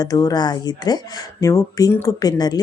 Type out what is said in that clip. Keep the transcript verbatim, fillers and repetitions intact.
ದೂರ ಆಗಿದ್ದರೆ ನೀವು ಪಿಂಕ್ ಪೆನ್ನಲ್ಲಿ.